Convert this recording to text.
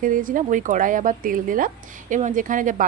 দিয়েছিলাম ওই কড়াই আবার তেল দিলাম এবং যেখানে যে।